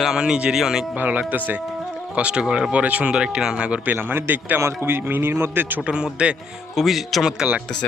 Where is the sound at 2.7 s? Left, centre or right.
Right.